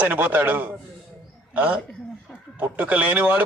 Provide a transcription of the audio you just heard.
చనిపోతాడు. పుట్టుక లేనివాడు.